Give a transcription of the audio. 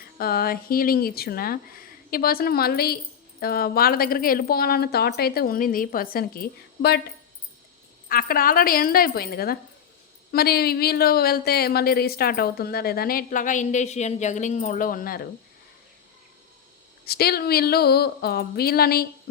Healing ఇచ్చున్నా, ఈ person మళ్ళీ వాళ్ళ దగ్గరికి వెళ్ళిపోవాలన్న థాట్ అయితే ఉండింది ఈ పర్సన్కి. బట్ అక్కడ ఆల్రెడీ ఎండ్ అయిపోయింది కదా, మరి వీళ్ళు వెళ్తే మళ్ళీ రీస్టార్ట్ అవుతుందా లేదా అని ఇట్లాగా ఇండెసిషన్, జగ్లింగ్ మోడ్లో ఉన్నారు. స్టిల్ వీళ్ళు వీళ్ళని.